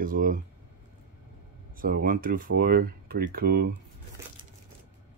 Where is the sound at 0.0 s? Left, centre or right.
Right.